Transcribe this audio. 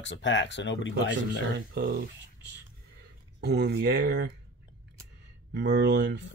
A pack, so nobody buys them there. Signposts, Lumiere, Merlin.